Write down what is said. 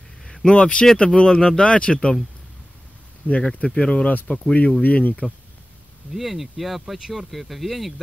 Ну, вообще это было на даче там. Я как-то первый раз покурил веников. Веник, я подчеркиваю, это веник.